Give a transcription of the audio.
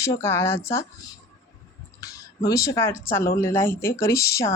भविष्यकाळ चालवलेला आहे ते. करिष्यामि.